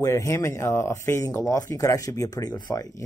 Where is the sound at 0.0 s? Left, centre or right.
Left.